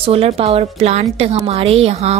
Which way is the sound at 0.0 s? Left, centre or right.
Right.